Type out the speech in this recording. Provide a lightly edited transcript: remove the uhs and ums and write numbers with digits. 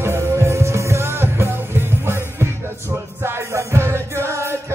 人类几个后，因为你的存在，让人类越。